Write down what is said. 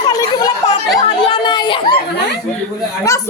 লিখিবলৈ পাত দিয়া নাই।